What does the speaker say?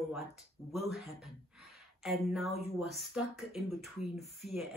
What will happen. And now you are stuck in between fear.